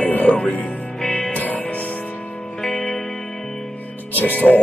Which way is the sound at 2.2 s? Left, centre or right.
Centre.